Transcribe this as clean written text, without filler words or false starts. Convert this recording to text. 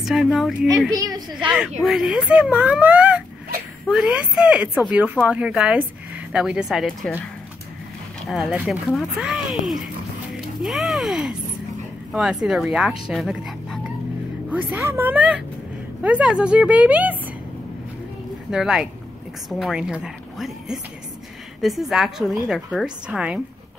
Time out here. And Beavis is out here. What is it, Mama? What is it? It's so beautiful out here, guys, that we decided to let them come outside. Yes. I want to see their reaction. Look at that. Look. Who's that, Mama? What is that? Those are your babies? They're like exploring here. They're like, what is this? This is actually their first time.